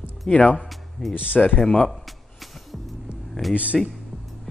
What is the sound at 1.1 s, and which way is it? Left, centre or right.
Speech, left.